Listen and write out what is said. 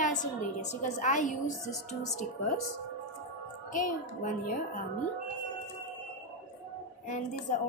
Dancing ladies, because I use these two stickers. Okay, one here, army, and these are